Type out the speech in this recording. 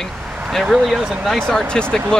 And it really has a nice artistic look.